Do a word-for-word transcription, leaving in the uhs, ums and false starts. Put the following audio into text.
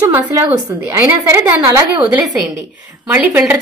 మసిలాగా వస్తుంది. అయినా సరే దాన్ని అలాగే వదిలేసేయండి, మళ్ళీ ఫిల్టర్.